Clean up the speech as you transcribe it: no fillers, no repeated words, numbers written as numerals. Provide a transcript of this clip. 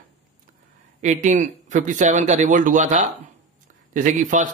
1857 का रिवोल्ट हुआ था, जैसे कि फर्स्ट।